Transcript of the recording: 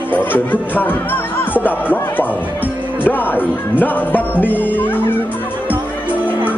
ขอเชิญทุกท่านสดับรับฟังได้ณบัดนี้